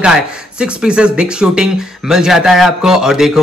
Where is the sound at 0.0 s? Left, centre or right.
Centre.